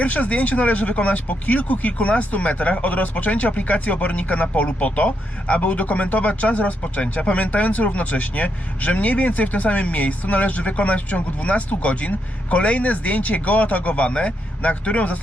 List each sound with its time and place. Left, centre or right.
0.0 s speech: left